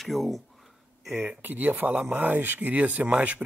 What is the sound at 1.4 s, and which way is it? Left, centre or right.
Speech, right.